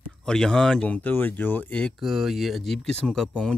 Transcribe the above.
और यहाँ घूमते हुए जो एक ये अजीब किस्म का पाँव।